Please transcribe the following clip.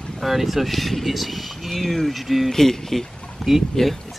Alrighty, so she is huge, dude. He. He? Yeah. It's